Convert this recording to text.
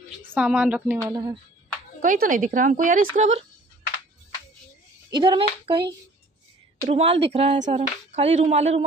सामान रखने वाला है। कहीं तो नहीं दिख रहा हमको यार स्क्रबर, इधर में कहीं रुमाल दिख रहा है सारा, खाली रुमाल।